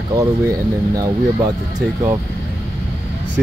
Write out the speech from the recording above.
All the way, and then now we're about to take off.